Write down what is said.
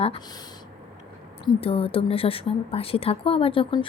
তো তোমরা সবসময় আমার পাশে থাকো। আবার যখন।